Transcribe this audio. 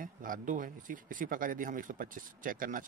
घात 2 है। इसी प्रकार यदि हम 125 चेक करना।